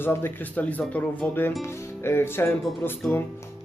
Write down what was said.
Żadnych krystalizatorów wody. Chciałem po prostu